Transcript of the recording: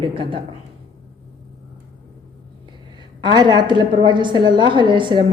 കഥ. ആ രാത്രിയിൽ പ്രവാചകൻ സല്ലല്ലാഹു അലൈഹി വസല്ലം.